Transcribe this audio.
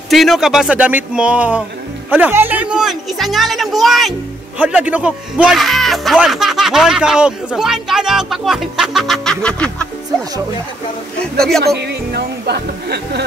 Sino ka ba sa damit mo? Hala! Sailor Moon! Isang ngalan ng buwan! Hala, Ginoo ko. Buwan! Buwan! Buwan ka og. Buwan ka og pakwan! Ginoo ko. Saan na siya, oy? Labi ako. Mahiring nong ba?